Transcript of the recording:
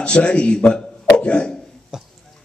Saved, but okay.